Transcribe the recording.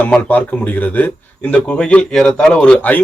நம்மால் பார்க்க முடிகிறது. இந்த குகையில் ஏறத்தாழ ஒரு